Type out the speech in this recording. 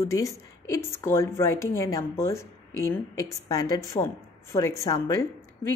This, it's called writing a number in expanded form. For example, we